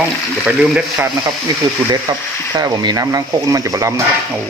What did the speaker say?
อย่าไปลืมเด็ดขาดนะครับ นี่คือสูตรเด็ดครับ ถ้าบ่มีน้ำล้างครกมันจะบ่ลำนะครับ โอ้